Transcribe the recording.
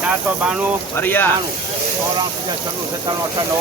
492. હરિયા. 92, 94, 95, 96, 97, 98.